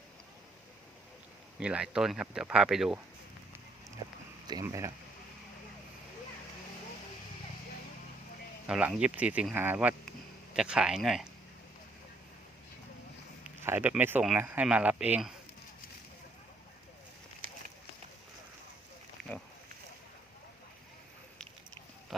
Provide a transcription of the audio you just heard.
มีหลายต้นครับ เดี๋ยวพาไปดู ครับเตรียมไปแล้ว เราหลัง24 สิงหาว่า จะขายหน่อย ขายแบบไม่ส่งนะ ให้มารับเอง